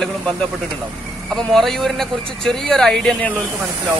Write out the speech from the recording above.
ആളുകളും ബന്ധപ്പെട്ടിട്ടുണ്ടാവും. അപ്പൊ മൊറയൂരിനെ കുറിച്ച് ചെറിയൊരു ഐഡിയ തന്നെയുള്ളവർക്ക് മനസ്സിലാവും.